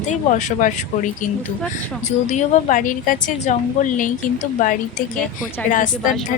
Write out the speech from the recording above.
বসবাস করি, কিন্তু যদিও বা বাড়ির কাছে জঙ্গল নেই, কিন্তু বাড়ি থেকে রাস্তার ধারে।